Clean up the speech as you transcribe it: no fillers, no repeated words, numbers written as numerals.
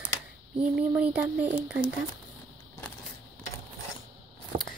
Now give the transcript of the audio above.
Bien, bien bonita, me encanta.